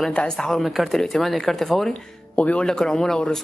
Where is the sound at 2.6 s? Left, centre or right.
Centre.